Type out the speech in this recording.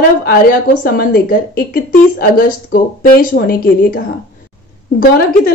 आर्या को समन देकर 31 अगस्त को पेश होने के लिए कहा। गौरव की।